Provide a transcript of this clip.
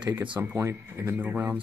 Take at some point in the middle rounds.